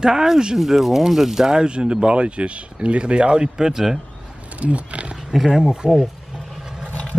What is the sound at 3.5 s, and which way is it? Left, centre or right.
Speech, centre.